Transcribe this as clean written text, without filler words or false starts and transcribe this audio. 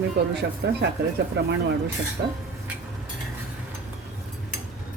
करू शकता, साखरेचं प्रमाण वाढवू शकता.